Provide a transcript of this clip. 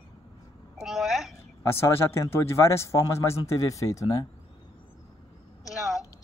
Como é? A senhora já tentou de várias formas, mas não teve efeito, né? Não.